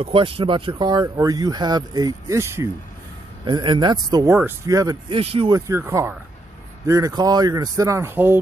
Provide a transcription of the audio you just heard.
A question about your car, or you have a issue, and that's the worst. You have an issue with your car. You're going to call, you're going to sit on hold.